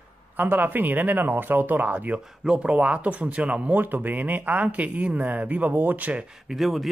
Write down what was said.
Andrà a finire nella nostra autoradio. L'ho provato, funziona molto bene, anche in viva voce vi devo dire.